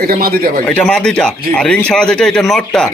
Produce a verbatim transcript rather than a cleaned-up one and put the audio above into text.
এটা মাদিটা ভাই। এটা মাদিটা, আর রিং ছাড়া যেটা এটা নটটা।